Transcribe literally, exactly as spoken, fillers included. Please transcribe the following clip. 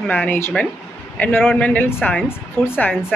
Management, Environmental Science, Food Science.